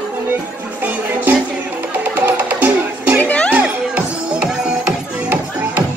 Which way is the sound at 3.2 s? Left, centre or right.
Centre.